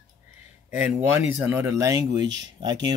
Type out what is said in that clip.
And one is another language. I can't